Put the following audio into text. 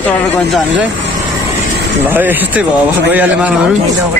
चढेर गइन्छ हामी चाहिँ। ल है, यस्तै भयो, अब गइहाल्यो मामाहरू।